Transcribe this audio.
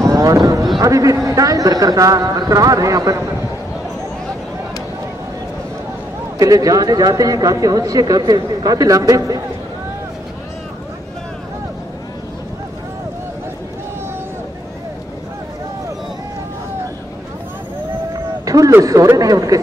और अभी भी टाइम बरकरार है यहाँ पर। के लिए जाने जाते हैं काफी ऊंचे, काफी लंबे। ठुल्लू सोरेन है उनके।